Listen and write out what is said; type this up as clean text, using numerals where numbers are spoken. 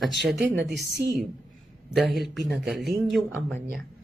At siya din na-deceive dahil pinagaling yung ama niya.